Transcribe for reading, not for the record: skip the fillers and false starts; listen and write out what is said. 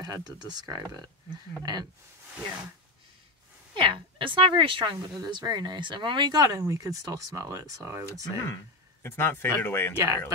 I had to describe it. And yeah. Yeah, it's not very strong, but it is very nice. And when we got in, we could still smell it, so I would say. It's not faded away entirely. Yeah,